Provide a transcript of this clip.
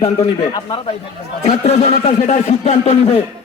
সিদ্ধান্ত নিবে, ছাত্র জনতা সেটা সিদ্ধান্ত নিবে।